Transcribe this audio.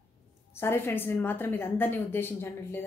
సరే ఫ్రెండ్స్, నేను మాత్రం ఇది అందరినీ ఉద్దేశించి అనట్లేదు.